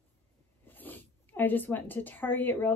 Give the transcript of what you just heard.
I just went to Target real